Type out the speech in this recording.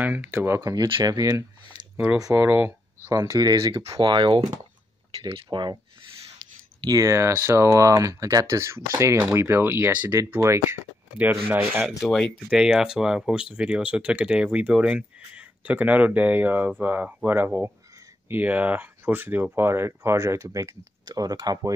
To welcome your champion, Little Photo, from 2 days ago prior. 2 days prior. Yeah, so I got this stadium rebuilt. Yes, it did break the other night, the day after I posted the video, so it took a day of rebuilding. Took another day of whatever. Yeah, supposed to do a project to make all the compilation.